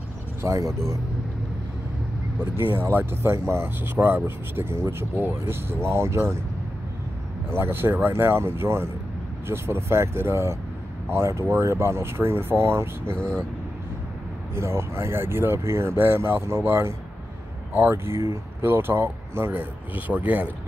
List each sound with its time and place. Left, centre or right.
0.4 s speech: right
2.5 s speech: right
7.5 s speech: right
13.2 s speech: centre
14.5 s speech: right